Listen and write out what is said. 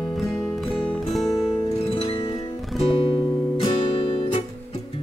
(no speech)